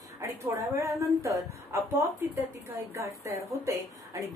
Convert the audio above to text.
आणि थोड्या वेळानंतर आपोआप तिथे तिथं एक गाठ तयार होते आणि.